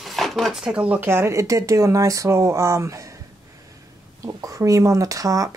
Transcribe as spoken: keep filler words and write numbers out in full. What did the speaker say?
Let's take a look at it. It did do a nice little, um, little cream on the top.